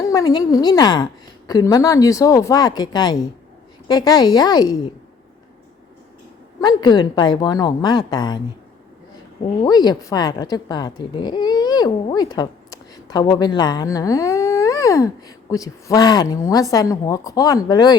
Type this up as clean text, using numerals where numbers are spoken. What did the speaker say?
มันยังมีหน้าขึ้นมานอนอยู่โซฟาใกล้ๆ ใกล้ๆ ยายอีก มันเกินไปบ่น้องมาตานี่ โอ้ย อยากฟาดเอาจักบาดทีเด้ โอ้ย ถ้าบ่เป็นหลานนะ กูสิฟาดนี่หัวสั่นหัวคลอนไปเลย